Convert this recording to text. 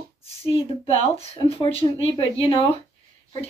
See the belt, unfortunately, but you know, her.